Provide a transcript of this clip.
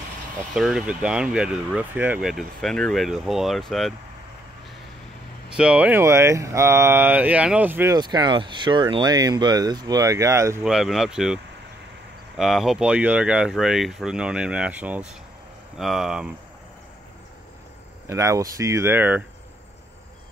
A third of it done. We gotta do the roof yet. We gotta do the fender. We gotta do the whole other side. So anyway, yeah, I know this video is kind of short and lame, but this is what I got. This is what I've been up to. I hope all you other guys are ready for the No Name Nationals. And I will see you there.